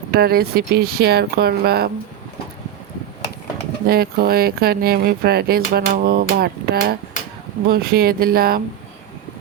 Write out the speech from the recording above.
একটা recipe share করলাম। দেখো, এখানে আমি ফ্রাইড রাইস বানাবো, ভাতটা বসিয়ে দিলাম।